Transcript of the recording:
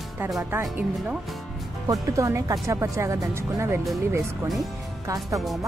తర్వాత ఇందులో పొట్టుతోనే కచ్చాపచ్చాగా దంచుకున్న వెల్లుల్లి వేసుకొని కాస్త ఓమ,